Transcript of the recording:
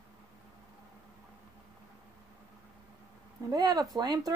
Anybody have a flamethrower?